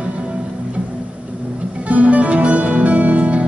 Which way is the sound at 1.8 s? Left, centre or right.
Right.